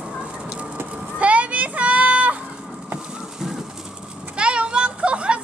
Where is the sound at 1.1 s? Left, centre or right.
Right.